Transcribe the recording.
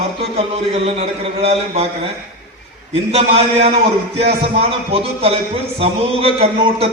மருத்துவக் கல்லூரிகளில் நடக்கிற விழாலையும் பார்க்குறேன். இந்த மாதிரியான ஒரு வித்தியாசமான பொது தலைப்பு சமூக கண்ணோட்ட.